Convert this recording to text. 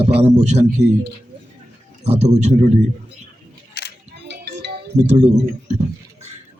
ప్రారంభోత్సవానికి నాతో వచ్చినటువంటి మిత్రులు.